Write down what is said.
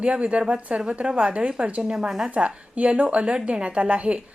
उद्या विदर्भात सर्वत्र वादळी पर्जन्यमानाचा येलो अलर्ट देण्यात आला आहे.